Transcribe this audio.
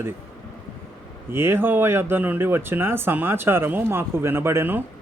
యెహోవా యొద్ద నుండి వచ్చిన సమాచారము మాకు వినబడెను.